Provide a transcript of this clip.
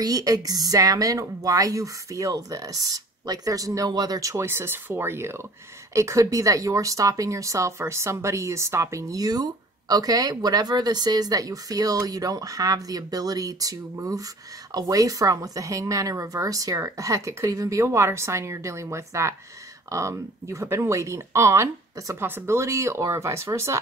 Re-examine why you feel this. Like there's no other choices for you. It could be that you're stopping yourself or somebody is stopping you. Okay, whatever this is that you feel you don't have the ability to move away from with the Hangman in reverse here. Heck, it could even be a water sign you're dealing with that you have been waiting on. That's a possibility, or vice versa.